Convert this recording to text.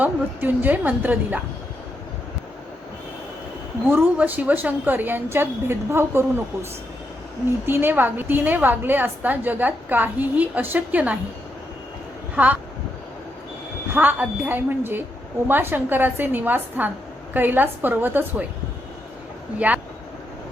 मृत्युंजय मंत्र दिला. गुरु व शिवशंकर यांच्यात भेदभाव करू नकोस. नीतीने वागले असता जगात काहीही अशक्य नाही. हा अध्याय म्हणजे उमाशंकराचे निवासस्थान कैलास पर्वतच होय. या.